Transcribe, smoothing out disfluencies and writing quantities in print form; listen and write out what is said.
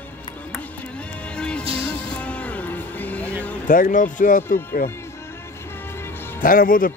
Tegnap csináltuk, ja. Tegnap volt a.